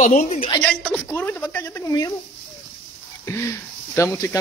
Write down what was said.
¿A dónde? Ay, ay, está oscuro, vete para acá, ya tengo miedo. Estamos checando.